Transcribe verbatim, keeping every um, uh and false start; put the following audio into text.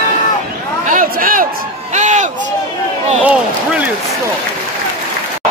Out, out, out! Oh, brilliant stop.